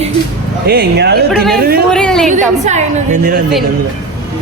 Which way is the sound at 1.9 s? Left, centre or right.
Centre.